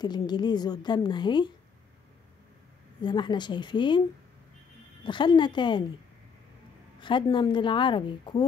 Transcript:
الإنجليزي قدامنا اهي زي ما إحنا شايفين. دخلنا تاني، خدنا من العربي.